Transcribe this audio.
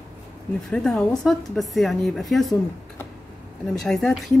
نفردها وسط بس يعني يبقى فيها سمك، أنا مش عايزاها تخينة.